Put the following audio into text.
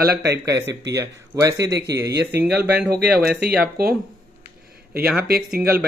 अलग टाइप का SFP है। वैसे देखिए ये सिंगल बैंड हो गया, वैसे ही आपको यहाँ पे एक सिंगल।